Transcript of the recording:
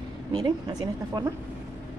Miren, así en esta forma.